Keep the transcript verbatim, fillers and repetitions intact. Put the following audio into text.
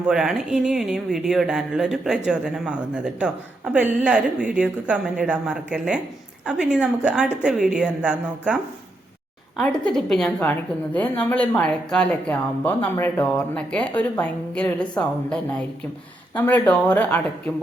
കാണുമ്പോഴാണ് ഇനിയും ഇനിയും വീഡിയോ ഇടാനുള്ളൊരു പ്രചോദനമാകുന്നത് കേട്ടോ. അപ്പോൾ എല്ലാവരും വീഡിയോക്ക് കമൻറ്റ് ഇടാൻ മറക്കല്ലേ. അപ്പോൾ ഇനി നമുക്ക് അടുത്ത വീഡിയോ എന്താണെന്ന് നോക്കാം. അടുത്ത ടിപ്പ് ഞാൻ കാണിക്കുന്നത്, നമ്മൾ മഴക്കാലമൊക്കെ ആകുമ്പോൾ നമ്മുടെ ഡോറിനൊക്കെ ഒരു ഭയങ്കര ഒരു സൗണ്ട് തന്നെ ആയിരിക്കും. നമ്മൾ ഡോറ് അടയ്ക്കുമ്പോൾ.